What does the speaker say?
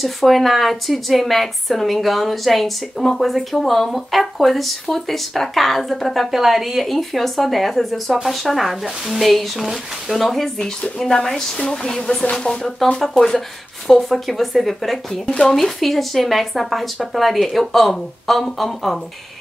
Foi na TJ Maxx, se eu não me engano. Gente, uma coisa que eu amo é coisas fúteis pra casa, pra papelaria. Enfim, eu sou dessas, eu sou apaixonada mesmo. Eu não resisto. Ainda mais que no Rio você não encontra tanta coisa fofa que você vê por aqui. Então eu me fiz na TJ Maxx na parte de papelaria. Eu amo, amo, amo, amo.